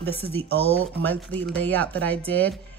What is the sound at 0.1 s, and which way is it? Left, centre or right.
Speech, centre.